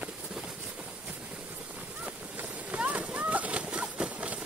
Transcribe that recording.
No, no.